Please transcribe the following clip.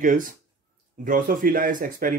Drosophila is